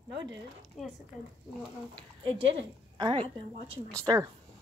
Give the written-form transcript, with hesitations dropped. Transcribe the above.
No, it didn't. Yes, it did. You don't know. It didn't. All right. I've been watching myself. Stir.